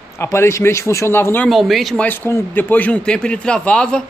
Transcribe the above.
Aparentemente funcionava normalmente, mas depois de um tempo ele travava.